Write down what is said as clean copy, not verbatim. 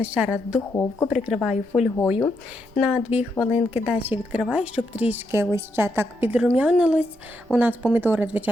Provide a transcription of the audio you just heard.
Ще раз в духовку, прикриваю фольгою на 2 хвилинки. Далі відкриваю, щоб трішки ось ще так підрум'янилось. У нас помідори, звичайно,